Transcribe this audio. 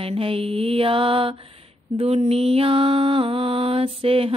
कन्हैया दुनिया से।